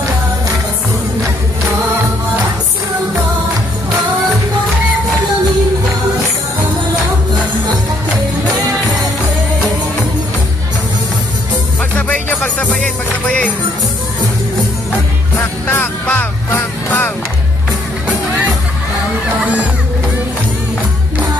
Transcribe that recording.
Pagsabay nyo, pagsabayin, pagsabayin. Tak, tak, pam, pam, pam.